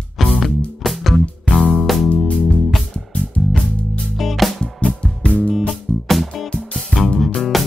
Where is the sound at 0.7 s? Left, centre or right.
Centre.